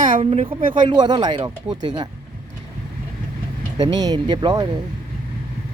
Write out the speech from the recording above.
มันไม่ค่อยรั่วเท่าไหร่หรอกพูดถึงอ่ะ แต่นี่เรียบร้อยเลย